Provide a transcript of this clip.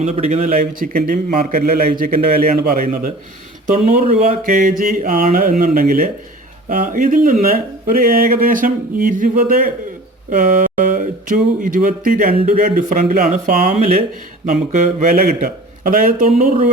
നിന്ന് പിടിക്കുന്ന ലൈവ് ചിക്കന്റെയും മാർക്കറ്റിലെ ലൈവ് ചിക്കന്റെ വിലയാണ് പറയുന്നത്. 90 രൂപ kg ആണ് എന്നുണ്ടെങ്കിൽ ഇതിൽ നിന്ന് ഒരു ഏകദേശം 20 to 22 രൂപ ഡിഫറൻറ്റിലാണ് ഫാമിൽ നമുക്ക് വില കിട്ടുക. അതായത് 90 രൂപ.